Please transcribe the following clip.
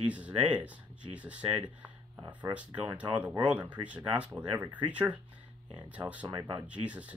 Jesus today, as Jesus said, for us to go into all the world and preach the gospel to every creature and tell somebody about Jesus.